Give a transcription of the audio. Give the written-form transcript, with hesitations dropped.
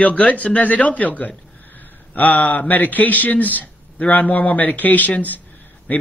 Feel good. Sometimes they don't feel good. Medications, they're on more and more medications. Maybe.